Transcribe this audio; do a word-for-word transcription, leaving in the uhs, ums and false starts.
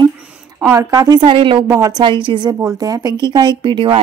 और काफ़ी सारे लोग बहुत सारी चीज़ें बोलते हैं। पिंकी का एक वीडियो आया।